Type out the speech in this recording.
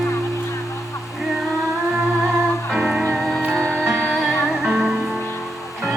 รักเอ่ย